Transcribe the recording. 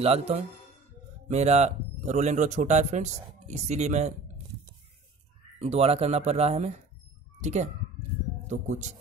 मिला देता हूँ। मेरा रोल एंड रो छोटा है फ्रेंड्स, इसीलिए मैं दोबारा करना पड़ रहा है हमें, ठीक है। तो कुछ।